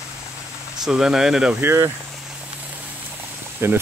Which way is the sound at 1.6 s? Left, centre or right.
Right.